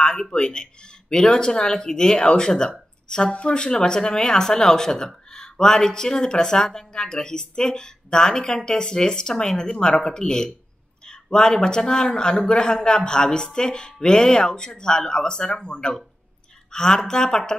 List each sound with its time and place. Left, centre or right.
0.0 s a man's voice: centre